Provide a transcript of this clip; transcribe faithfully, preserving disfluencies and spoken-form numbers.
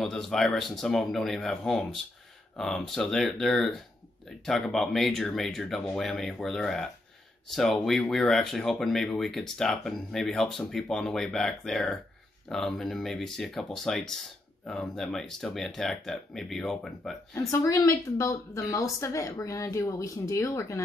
With this virus, and some of them don't even have homes. Um, so they're, they're they talk about major, major double whammy where they're at. So we, we were actually hoping maybe we could stop and maybe help some people on the way back there, um, and then maybe see a couple sites um, that might still be intact that may be open. But and so we're gonna make the, bo- the most of it. We're gonna do what we can do. We're gonna